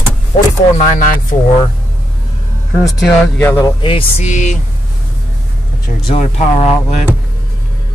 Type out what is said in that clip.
44994. Cruise tilt, you got a little AC. Got your auxiliary power outlet.